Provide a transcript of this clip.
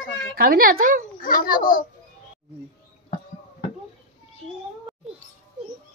খাবি না তো? খাবো।